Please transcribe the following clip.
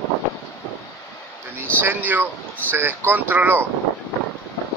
El incendio se descontroló.